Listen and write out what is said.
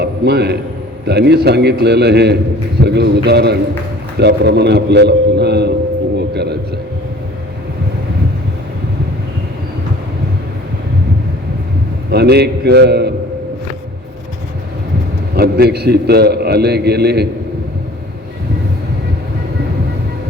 आत्मा आहे, त्यांनी सांगितलेलं हे सगळं उदाहरण त्याप्रमाणे आपल्याला पुन्हा उभं करायचं आहे. अनेक अध्यक्ष इथं आले गेले.